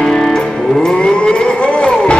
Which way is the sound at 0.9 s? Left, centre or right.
Left.